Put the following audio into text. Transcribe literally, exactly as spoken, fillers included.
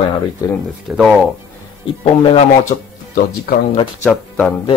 園歩いてるんですけど、いっぽんめがもうちょっと時間が来ちゃったんで、